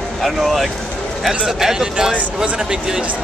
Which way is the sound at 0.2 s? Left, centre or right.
Centre.